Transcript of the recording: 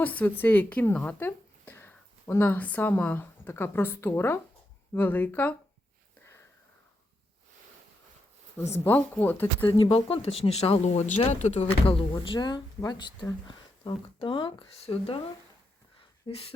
Ось цієї кімнати. Вона сама така простора, велика. З балкон, не балкон, точніше, а лоджія. Тут велика лоджія. Бачите? Так, сюди і сюди.